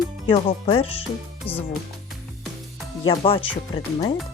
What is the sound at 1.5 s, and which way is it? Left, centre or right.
Speech, centre.